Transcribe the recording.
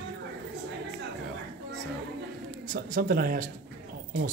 Yeah, so. Something I asked almost.